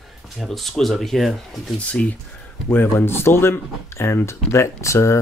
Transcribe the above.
You have a squiz over here, you can see where I've installed them, and that